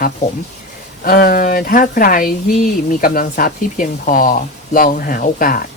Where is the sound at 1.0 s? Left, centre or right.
Left.